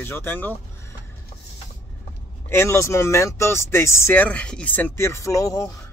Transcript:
Yo tengo. En los momentos de ser y sentir flojo.